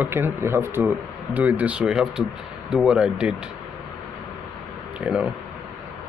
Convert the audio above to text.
Working, you have to do it this way. You have to do what I did, you know.